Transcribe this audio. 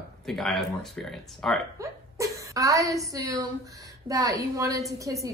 I think I had more experience. All right. I assume that you wanted to kiss